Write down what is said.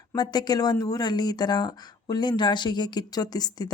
ಮತ್ತು ಕೆಲವೊಂದು ಊರಲ್ಲಿ ಈ ಥರ ಹುಲ್ಲಿನ ರಾಶಿಗೆ ಕಿಚ್ಚೊತ್ತಿಸ್ತಿದ್ದಾರೆ.